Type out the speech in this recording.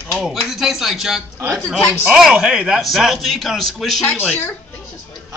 Oh. What does it taste like, Chuck? What's the texture? Oh, hey, that salty, kind of squishy, like. Texture?